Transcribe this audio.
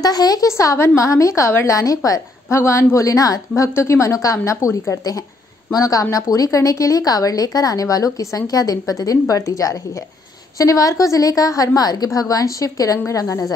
है कि सावन माह में कांवड़ लाने पर भगवान भोलेनाथ भक्तों की मनोकामना पूरी करते हैं। मनोकामना पूरी करने के लिए कांवड़ लेकर आने वालों की संख्या दिन प्रतिदिन बढ़ती जा रही है। शनिवार को जिले का हर मार्ग भगवान शिव के रंग में रंगा नजर।